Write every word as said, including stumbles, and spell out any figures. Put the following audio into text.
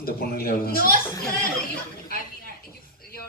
இந்த பொண்ணுங்களே அவ்வளோதான். No, sir. You, I mean, I- you, you're.